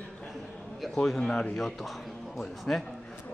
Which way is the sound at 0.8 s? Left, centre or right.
Centre.